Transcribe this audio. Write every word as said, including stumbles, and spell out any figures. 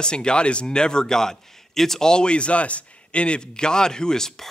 God is never God. It's always us. And if God, who is